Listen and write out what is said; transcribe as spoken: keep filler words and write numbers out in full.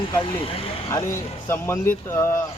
काडली आनी संबंदीत.